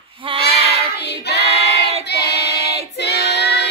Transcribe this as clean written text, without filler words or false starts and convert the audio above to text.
Happy birthday to